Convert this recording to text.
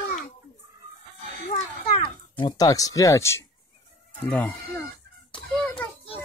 Вот так. Вот так, спрячь. Да.